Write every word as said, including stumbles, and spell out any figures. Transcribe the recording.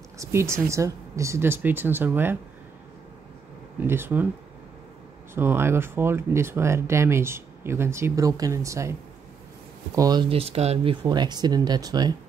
Speed sensor. This is the speed sensor wire, this one. So I got fault, this wire damage, you can see broken inside, cause this car before accident, that's why.